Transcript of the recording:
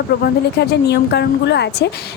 প্রবন্ধ লেখার যে নিয়মকানুনগুলো আছে।